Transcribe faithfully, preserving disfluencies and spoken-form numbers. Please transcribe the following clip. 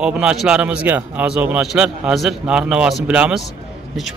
Obunachilarimizga, aziz obunachilar, hozir narx navosini bilamiz. Necha?